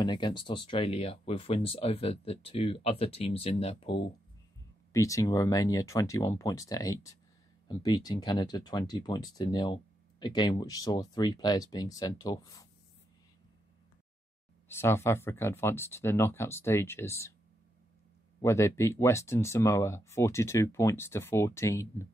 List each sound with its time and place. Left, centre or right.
0.0 s speech: centre
14.7 s speech: centre
18.4 s speech: centre